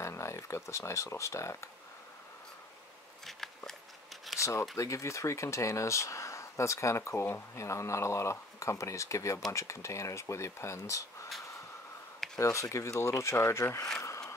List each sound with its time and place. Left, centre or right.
0.0 s speech: left
3.3 s a sound: centre
4.4 s speech: left
12.4 s speech: left